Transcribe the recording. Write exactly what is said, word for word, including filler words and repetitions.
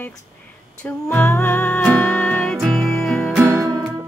To my dear.